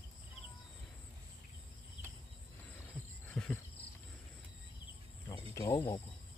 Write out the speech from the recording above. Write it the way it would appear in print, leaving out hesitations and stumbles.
Ngồi chỗ một.